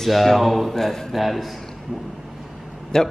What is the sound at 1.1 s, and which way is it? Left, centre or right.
Speech, centre.